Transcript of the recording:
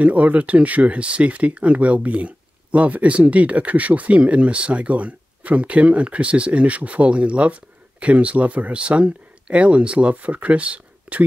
In order to ensure his safety and well-being. Love is indeed a crucial theme in Miss Saigon. From Kim and Chris's initial falling in love, Kim's love for her son, Ellen's love for Chris, Thuy.